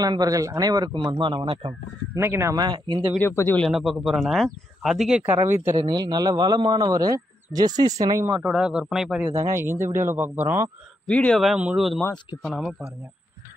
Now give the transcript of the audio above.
நண்பர்கள் அனைவருக்கும் அன்பான வணக்கம். இன்றைக்கி நாம் இந்த வீடியோ பதிவில் என்ன பார்க்க போகிறோன்னா, அதிக கறவை திறனில் நல்ல வளமான ஒரு ஜெர்சி சினை மாட்டோட விற்பனை பதிவு தாங்க இந்த வீடியோவில் பார்க்க போகிறோம். வீடியோவை முழுவதுமாக ஸ்கிப் பண்ணாமல் பாருங்கள்.